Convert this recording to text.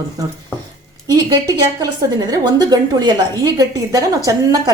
ನೋಡಿ, ಈ ಗಟ್ಟಿಗೆ ಯಾಕೆ ಕಲಿಸ್ತಾ ಇದೀನಿ ಅಂದರೆ ಒಂದು ಗಂಟು ಉಳಿಯಲ್ಲ. ಈ ಗಟ್ಟಿ ಇದ್ದಾಗ ನಾವು ಚೆನ್ನಾಗಿ.